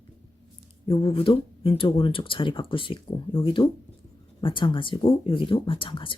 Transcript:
요 부부도 왼쪽 오른쪽 자리 바꿀 수 있고, 여기도 마찬가지고 여기도 마찬가지고.